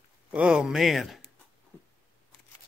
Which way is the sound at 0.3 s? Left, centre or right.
Centre.